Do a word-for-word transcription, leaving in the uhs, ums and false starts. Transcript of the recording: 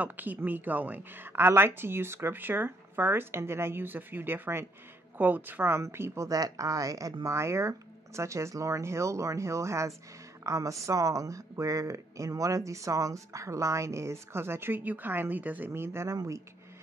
Help keep me going. I like to use scripture first, and then I use a few different quotes from people that I admire, such as Lauryn Hill. Lauryn Hill has um, a song where in one of these songs, her line is, "'Cause I treat you kindly doesn't mean that I'm weak.